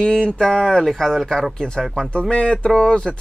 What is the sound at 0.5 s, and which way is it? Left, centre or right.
Speech, centre.